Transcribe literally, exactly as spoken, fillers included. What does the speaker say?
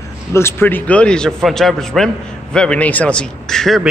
Looks pretty good. Here's your front driver's rim. Very nice. I don't see curbing.